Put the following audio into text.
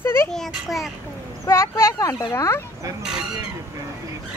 Quack quack అంటదా?